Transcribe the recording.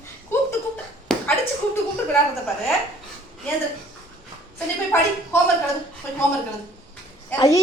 கூப்பிட்டு கூப்பிட்டு அடிச்சு கூப்பிட்டு கூப்பிட்டு விளையாடுறத பாரு. ஏந்திரு. சரி, போய் படி, ஹோம்ஒர்க் எழுது, போய் ஹோம்ஒர்க் எழுது.